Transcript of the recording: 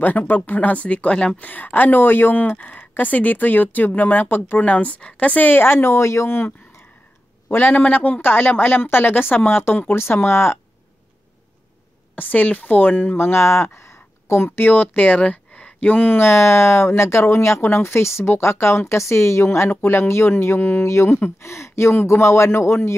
Pag-pronounce, di ko alam. Ano yung, kasi dito YouTube naman ang pag-pronounce. Kasi ano, yung, wala naman akong kaalam-alam talaga sa mga tungkol sa mga cellphone, mga computer. Yung nagkaroon nga ako ng Facebook account kasi yung ano ko lang yun, yung gumawa noon.